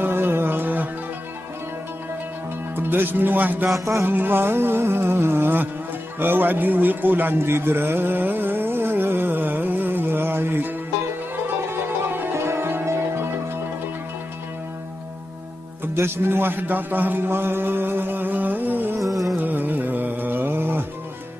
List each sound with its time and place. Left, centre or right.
0.0 s music: right
2.7 s music: right
11.7 s music: right
15.8 s music: right
18.9 s music: right
19.4 s music: right